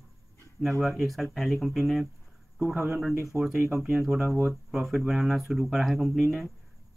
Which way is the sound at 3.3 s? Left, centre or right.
Left.